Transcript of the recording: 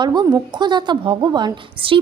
সর্বমোক্ষদাতা ভগবান শ্রী।